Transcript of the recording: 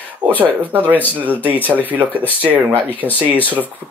Also, another interesting little detail, if you look at the steering rack, you can see he's sort of